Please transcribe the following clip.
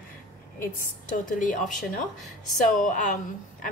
It's totally optional. So I'm